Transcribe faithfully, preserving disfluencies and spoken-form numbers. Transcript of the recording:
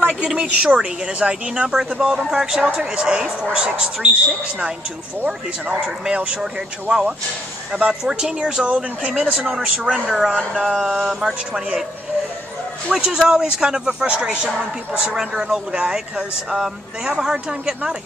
I'd like you to meet Shorty, and his I D number at the Baldwin Park Shelter is A four six three six nine two four. He's an altered male short-haired Chihuahua, about fourteen years old, and came in as an owner surrender on uh, March twenty-eighth, which is always kind of a frustration when people surrender an old guy, 'cause um, they have a hard time getting out of here.